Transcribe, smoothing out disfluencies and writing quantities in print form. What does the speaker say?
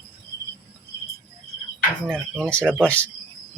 Ayun na sa labas.